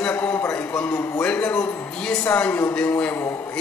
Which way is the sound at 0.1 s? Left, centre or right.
Left.